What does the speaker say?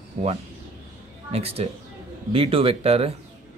1. Next B2 vector.